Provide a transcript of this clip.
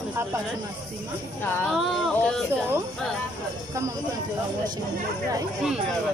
Hapa tuna stima. Oh, okay. So kama mtu anataka wash and blow dry.